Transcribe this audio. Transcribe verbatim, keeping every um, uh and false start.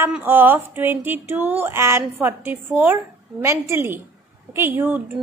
Of twenty-two and forty-four mentally. Okay, you do